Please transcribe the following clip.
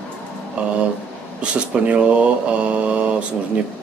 A to se splnilo a samozřejmě.